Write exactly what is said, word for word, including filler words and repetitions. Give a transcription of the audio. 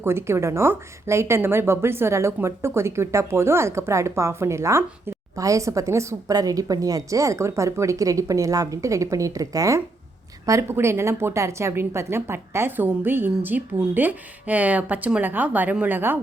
கொதிக்க விடணும். லைட்டாக இந்த மாதிரி பபுள்ஸ் வர அளவுக்கு மட்டும் கொதிக்க விட்டால் போதும். அதுக்கப்புறம் அடுப்பு ஆஃப் பண்ணிடலாம். பாயாசம் பார்த்திங்கன்னா சூப்பராக ரெடி பண்ணியாச்சு. அதுக்கப்புறம் பருப்பு வடைக்கு ரெடி பண்ணிடலாம் அப்படின்ட்டு ரெடி பண்ணிகிட்ருக்கேன். பருப்பு கூட என்னெல்லாம் போட்டு அரைச்சேன் அப்படின்னு பார்த்தீங்கன்னா பட்டை, சோம்பு, இஞ்சி, பூண்டு, பச்சை மிளகா, வரமிளகா.